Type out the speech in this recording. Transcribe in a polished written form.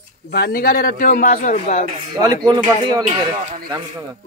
भात निकालेर त्यो मासुहरू अलिक पोल्नुपर्छ कि अलिक धेरै राम्रोसँग।